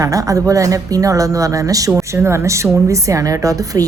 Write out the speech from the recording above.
ആണ്. അതുപോലെ തന്നെ പിന്നെ ഉള്ളതെന്ന് പറഞ്ഞു കഴിഞ്ഞാൽ ഷൂൺ എന്ന് പറഞ്ഞാൽ ഷൂൺ വിസയാണ് കേട്ടോ. അത് ഫ്രീ.